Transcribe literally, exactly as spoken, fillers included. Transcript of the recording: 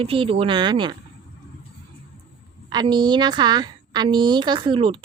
พี่ดูนะเนี่ย อันนี้นะคะ อันนี้ก็คือหลุด